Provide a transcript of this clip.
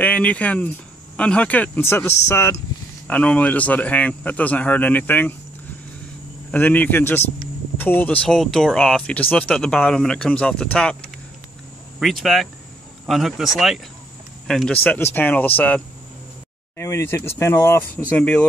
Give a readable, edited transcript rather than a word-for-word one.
And you can unhook it and set this aside. I normally just let it hang. That doesn't hurt anything. And then you can just pull this whole door off. You just lift up the bottom and it comes off the top. Reach back, unhook this light, and just set this panel aside. And when you take this panel off, there's going to be a little